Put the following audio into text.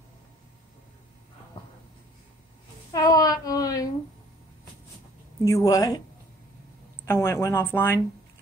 I want one. You what? Oh, it went offline?